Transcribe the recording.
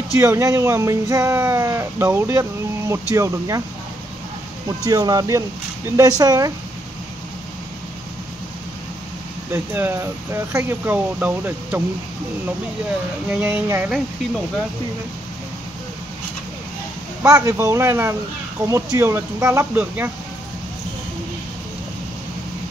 Chiều nhá, nhưng mà mình sẽ đấu điện một chiều được nhá. Một chiều là điện DC đấy. Để khách yêu cầu đấu để chống nó bị nháy nháy nháy đấy khi nổ ra khi đấy. Ba cái vấu này là có một chiều là chúng ta lắp được nhá.